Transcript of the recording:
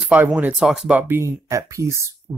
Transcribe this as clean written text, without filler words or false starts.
5:1, it talks about being at peace